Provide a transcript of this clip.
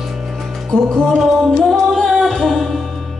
心の中。